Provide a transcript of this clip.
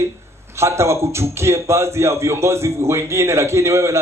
Hata wakuchukie baadhi ya viongozi wengine, lakini wewe.